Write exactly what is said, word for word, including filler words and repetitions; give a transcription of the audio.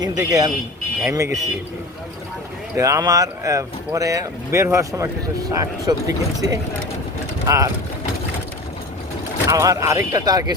কিনতে গিয়ে আমি ঘামে গেছি। তো আমার আহ, পরে বের হওয়ার সময় কিছু শাক সবজি কিনছি। আর আমার আরেকটা টার্গেট।